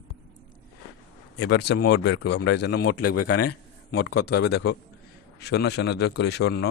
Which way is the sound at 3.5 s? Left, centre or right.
Left.